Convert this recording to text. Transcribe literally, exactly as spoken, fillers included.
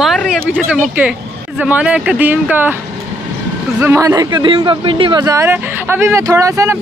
मार रही है पीछे से मुक्के। ज़माना कदीम का ज़माना कदीम का पिंडी बाज़ार है। अभी मैं थोड़ा सा ना।